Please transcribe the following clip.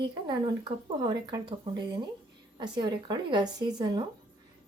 ಈಗ ನಾನು ಒಂದು ಕಪ್ಪು ಅವರೆಕಾಳು ತೊಗೊಂಡಿದ್ದೀನಿ, ಹಸಿ ಅವರೆಕಾಳು. ಈಗ ಸೀಸನ್ನು.